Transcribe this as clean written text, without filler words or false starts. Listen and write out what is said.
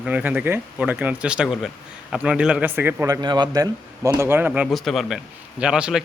আপনারা এখান থেকে প্রোডাক্ট কেনার চেষ্টা করবেন। আপনারা ডিলার কাছ থেকে প্রোডাক্ট নেওয়া বাদ দেন, বন্ধ করেন, আপনারা বুঝতে পারবেন। যারা আসলে।